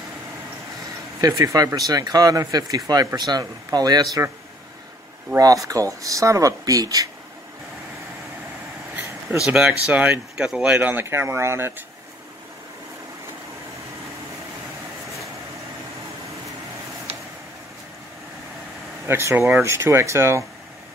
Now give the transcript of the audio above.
55% cotton, 55% polyester. Rothco. Son of a beach. Here's the back side. Got the light on the camera on it. Extra large, 2XL.